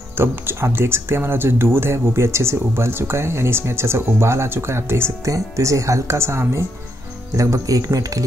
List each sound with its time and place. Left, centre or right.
0.2 s speech: right
5.2 s speech: right
7.3 s speech: right